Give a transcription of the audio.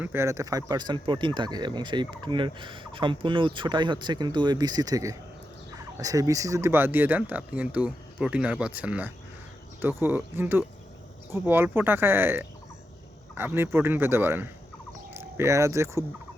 পেয়ারাতে 5% protein থাকে এবং সেই প্রোটিনের সম্পূর্ণ উৎসটাই হচ্ছে কিন্তু এই বিচি থেকে। আর সেই বিচি যদি বাদ দিয়ে দেন, তা আপনি কিন্তু প্রোটিন আর পাচ্ছেন না। তো কিন্তু খুব অল্প টাকায় আপনি প্রোটিন পেতে পারেন। পেয়ারা যে খুব।